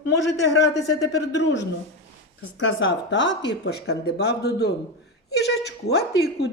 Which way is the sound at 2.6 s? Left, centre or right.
Left.